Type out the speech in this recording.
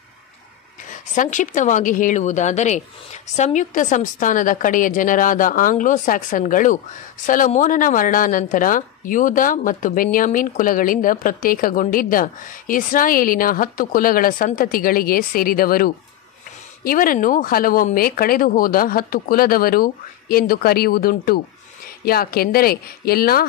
ಸಂಕ್ಷಿಪ್ತವಾಗಿ ಹೇಳುವುದಾದರೆ, ಸಂಯುಕ್ತ ಸಂಸ್ಥಾನದ ಕಡೆಯ ಜನರಾದ ಆಂಗ್ಲೋ ಸ್ಯಾಕ್ಸನ್ಗಳು ಸೊಲೊಮೋನನ ಮರಣಾನಂತರ ಯೂದ ಮತ್ತು ಬೆನ್ಯಾಮೀನ್ ಕುಲಗಳಿಂದ ಪ್ರತ್ಯೇಕಗೊಂಡಿದ್ದ ಇಸ್ರಾಯೇಲಿನ 10 ಕುಲಗಳ ಸಂತತಿಗಳಿಗೆ ಸೇರಿದವರು. ಇವರನ್ನು ಹಲವೊಮ್ಮೆ ಕಳೆದು ಹೋದ 10 ಕುಲದವರು ಎಂದು ಕರೆಯುವುದುಂಟು. ಯಾಕೆಂದರೆ ಎಲ್ಲ